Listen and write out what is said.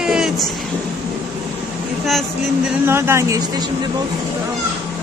Evet. Metal silindirin oradan geçti. Şimdi Bozkurt'u.